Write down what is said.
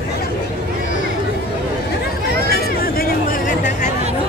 Nakakatawa tayo sa mga ganyang magagandang ano, no?